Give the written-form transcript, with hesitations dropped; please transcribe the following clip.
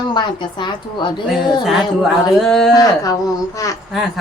างบ้านก็สาธุเอาเด้อ เออ สาธุเอาเด้อ พาเข้าห้องพระ พาเข